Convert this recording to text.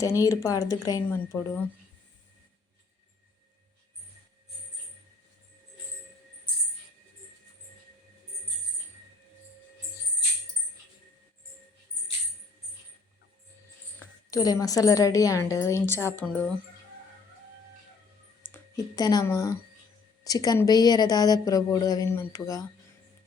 ನೀರು ಪಾಡ್ದ್ ಗ್ರೈಂಡ್ ಮನ್ಪೊಡು. ತೂಲೆ ಮಸಾಲೆ ರೆಡಿ ಆಂಡ್, ಇಂಚ ಆಪುಂಡು. ಇತ್ತೆ ನಮ ಚಿಕನ್ ಬೇಯರೆ ದಾದ ಪೂರ ಬೋಡು ಅವೆನ್ ಮನ್ಪುಗ.